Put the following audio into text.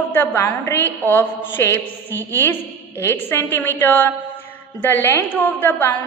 The boundary of shape C is 8 cm. The length of the boundary.